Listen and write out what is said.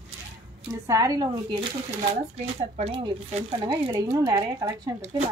இந்த சாரியில் உங்களுக்கு எது பிடிச்சிருந்தாலும் ஸ்க்ரீன்ஷாட் பண்ணி எங்களுக்கு சென்ட் பண்ணுங்கள். இதில் இன்னும் நிறைய கலெக்ஷன் இருக்குது.